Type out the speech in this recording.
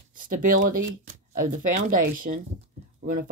Stability of the foundation. We're going to